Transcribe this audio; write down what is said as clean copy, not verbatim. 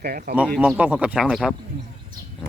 มองกล้องคนกับช้างหน่อยครับ